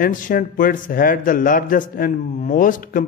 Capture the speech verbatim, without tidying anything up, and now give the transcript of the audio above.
Ancient poets had the largest and most.